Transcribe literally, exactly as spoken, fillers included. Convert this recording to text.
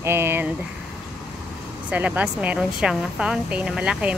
And sa labas meron siyang fountain na malaki.